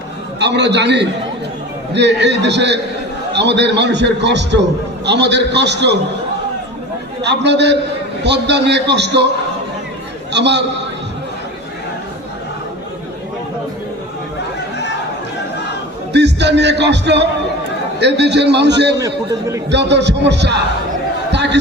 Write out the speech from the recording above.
আমরা জানি যে এই দেশে আমাদের মানুষের কষ্ট, আমাদের কষ্ট, আপনাদের পদ্মা নিয়ে কষ্ট, আমার তিস্তা নিয়ে কষ্ট, এই দেশের মানুষের যত সমস্যা তা।